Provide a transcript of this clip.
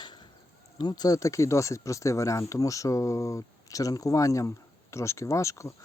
Ну, це такий досить простий варіант, тому що черенкуванням трошки важко.